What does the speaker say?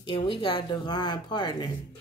And we got divine partner.